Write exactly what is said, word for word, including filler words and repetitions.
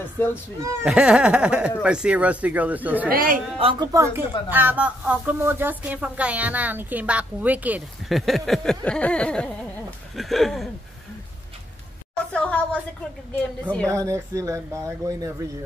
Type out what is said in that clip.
Still sweet. If I see a rusty girl, they're still sweet. Hey, Uncle Punky, um, Uncle Mo just came from Guyana and he came back wicked. So how was the cricket game this year? Oh, man, excellent, man. I go in every year.